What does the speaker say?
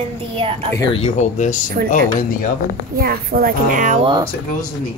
In the oven. Here, you hold this. Oh, in the oven? Yeah, for like an hour. Once it goes in the